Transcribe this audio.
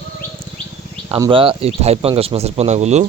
আমরা এই থাই পাঙ্গাস মাছের পোনাগুলো।